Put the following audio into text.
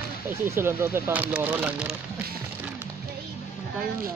Isa-isa lang daw tayo, parang loro lang. Yun. Tayong.